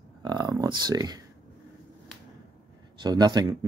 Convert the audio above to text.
Let's see. So nothing.